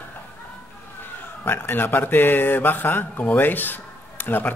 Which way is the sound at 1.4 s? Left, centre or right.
Left.